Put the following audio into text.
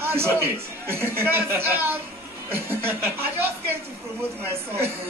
It's okay. Because I just came to promote my song.